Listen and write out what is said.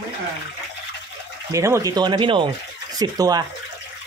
มีทั้งหมดกี่ตัวนะพี่โหน่ง10 ตัว